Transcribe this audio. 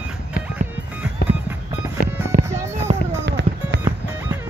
செம்மையா போட்டுருக்கானுங்க.